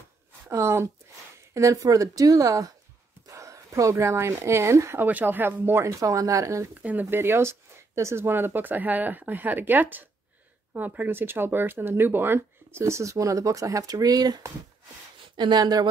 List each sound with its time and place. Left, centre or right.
0.5 s speech: right
3.3 s a sound: right
3.9 s speech: right
5.0 s speech: right
5.9 s speech: right
6.7 s speech: right
7.1 s speech: right
15.3 s speech: right